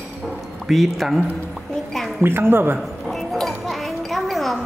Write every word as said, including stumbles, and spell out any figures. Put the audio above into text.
Bitang. Mitang. Mitang itu apa? Mitang itu apaan? Kamu ngomong.